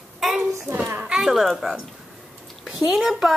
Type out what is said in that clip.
It's a little gross. Peanut butter.